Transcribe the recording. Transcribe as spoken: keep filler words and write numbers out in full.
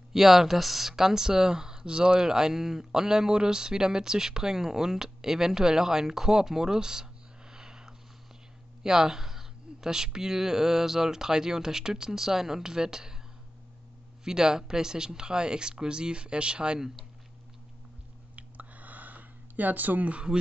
Ja, das Ganze soll einen Online-Modus wieder mit sich bringen und eventuell auch einen Koop-Modus. Ja, das Spiel äh, soll drei D unterstützend sein und wird wieder PlayStation drei exklusiv erscheinen. Ja, zum